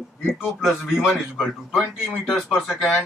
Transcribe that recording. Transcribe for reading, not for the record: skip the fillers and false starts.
V2 plus V1 is equal to 20 meters per second.